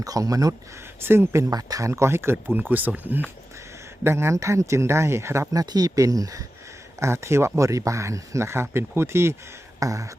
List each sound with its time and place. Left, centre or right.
0.0 s speech: right
1.0 s speech: right
1.5 s speech: right
1.9 s speech: right
2.6 s speech: right
4.0 s speech: right
5.5 s speech: right
7.0 s speech: right
9.8 s speech: right